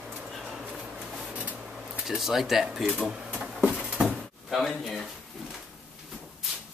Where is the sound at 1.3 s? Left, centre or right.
Right.